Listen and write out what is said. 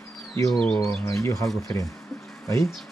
यो खालको फ्रेम है।